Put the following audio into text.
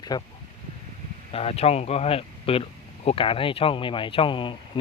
ครับ ช่องก็ให้เปิดโอกาสให้ช่องใหม่ๆช่อง